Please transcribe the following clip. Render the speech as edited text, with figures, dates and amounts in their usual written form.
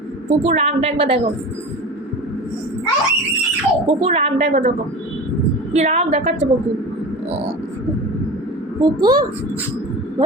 পুকুর রাগটা একবার দেখো, পুকুর রাগটা একবার দেখো, কি রাগ দেখাচ্ছে পুকু। পুকু।